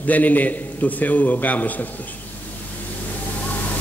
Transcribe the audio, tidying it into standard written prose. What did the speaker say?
Δεν είναι του Θεού ο γάμος αυτός.